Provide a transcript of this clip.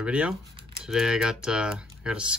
Video. Today I got a